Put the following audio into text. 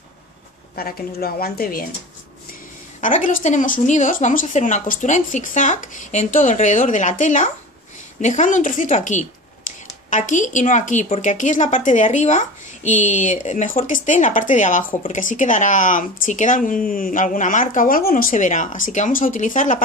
Para que nos lo aguante bien. Ahora que los tenemos unidos, vamos a hacer una costura en zigzag en todo alrededor de la tela, dejando un trocito aquí. Aquí y no aquí, porque aquí es la parte de arriba y mejor que esté en la parte de abajo, porque así quedará, si queda alguna marca o algo no se verá. Así que vamos a utilizar la parte